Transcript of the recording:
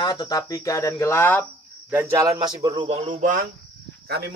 Tetapi keadaan gelap dan jalan masih berlubang-lubang. Kami.